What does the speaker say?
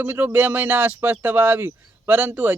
મિત્રો 2 મહિના આસપાસ થવા આવ્યું, પરંતુ